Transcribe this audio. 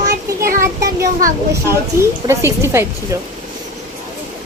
আমার থেকে হাতটা কেউ ভাগ বসিয়েছি। ওটা 65 ছিল।